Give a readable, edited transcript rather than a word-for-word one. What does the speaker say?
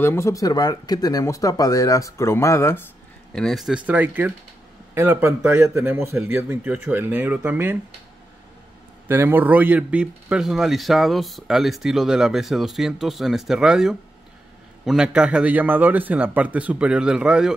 Podemos observar que tenemos tapaderas cromadas en este Striker. En la pantalla tenemos el 1028, el negro también. Tenemos Roger Beep personalizados al estilo de la BC200 en este radio. Una caja de llamadores en la parte superior del radio.